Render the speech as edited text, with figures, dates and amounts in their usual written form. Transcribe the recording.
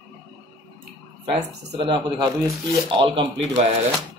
Friends, सबसे पहले आपको दिखा दूँ, इसकी all complete wire है।